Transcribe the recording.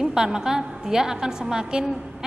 Simpan, maka dia akan semakin